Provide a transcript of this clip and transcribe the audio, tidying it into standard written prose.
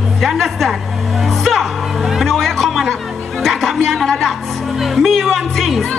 You understand? So, you know where you come on, dagger me and none of that. Me run things.